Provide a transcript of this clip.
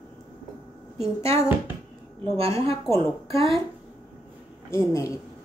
Pintado, lo vamos a colocar en el